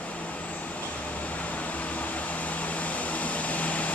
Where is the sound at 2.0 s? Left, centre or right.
Left.